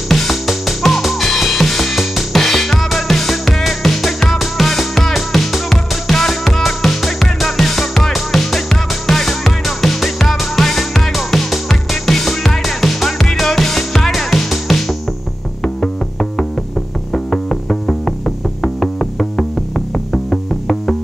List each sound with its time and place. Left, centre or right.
0.1 s music: centre
15.6 s music: centre